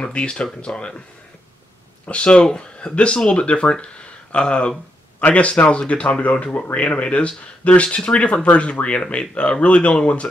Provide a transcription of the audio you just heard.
Of these tokens on it. So this is a little bit different. I guess now is a good time to go into what Reanimate is. There's 2-3 different versions of Reanimate. Really the only ones that